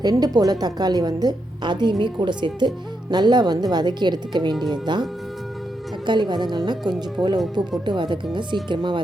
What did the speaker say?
2 போல் தக்காளி வந்து அதையுமே கூட சேர்த்து நல்லா வந்து வதக்கி எடுத்துக்க வேண்டியது தான். தக்காளி வதங்கலைன்னா கொஞ்சம் போல் உப்பு போட்டு வதக்குங்க, சீக்கிரமாக.